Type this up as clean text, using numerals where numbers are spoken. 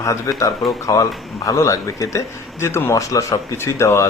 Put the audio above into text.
ভাজবে, তারপরেও খাওয়া ভালো লাগবে খেতে, যেহেতু মশলা সব কিছুই দেওয়া।